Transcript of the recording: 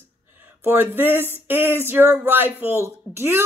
For this is your rightful due.